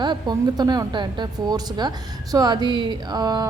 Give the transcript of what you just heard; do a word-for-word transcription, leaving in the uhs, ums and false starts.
పొంగుతూనే ఉంటాయంట ఫోర్స్గా. సో అది.